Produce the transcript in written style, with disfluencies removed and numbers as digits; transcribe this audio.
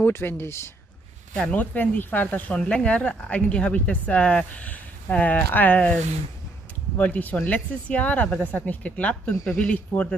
Notwendig? Ja, notwendig war das schon länger. Eigentlich habe ich das wollte ich schon letztes Jahr, aber das hat nicht geklappt und bewilligt wurde.